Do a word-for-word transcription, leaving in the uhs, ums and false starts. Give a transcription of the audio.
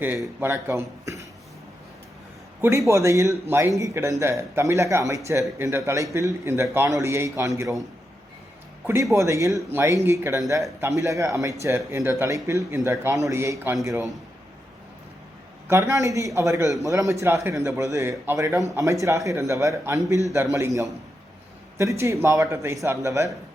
வணக்கம். குடிபோதையில் மயங்கி கிடந்த தமிழக அமைச்சர் என்ற தலைப்பில் இந்த காணொளியை காண்கிறோம். குடிபோதையில் மயங்கி கிடந்த தமிழக அமைச்சர் என்ற தலைப்பில் இந்த காணொளியை காண்கிறோம். கருணாநிதி அவர்கள் முதலமைச்சராக இருந்தபொழுது அவரிடம் அமைச்சராக இருந்தவர் அன்பில் தர்மலிங்கம். திருச்சி மாவட்டத்தை சார்ந்தவர்.